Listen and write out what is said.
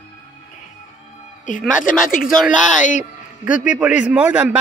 If mathematics don't lie, good people is more than bad.